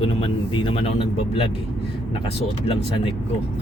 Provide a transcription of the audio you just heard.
Naman, hindi naman ako nagba-vlog eh. Nakasuot lang sa neck ko.